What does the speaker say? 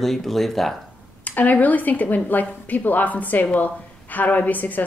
Believe that. And I really think that when, like, people often say, well, how do I be successful?